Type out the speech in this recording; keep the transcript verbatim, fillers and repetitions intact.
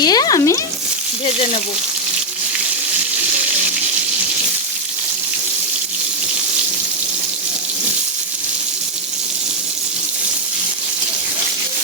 দিয়ে আমি ভেজে নেব।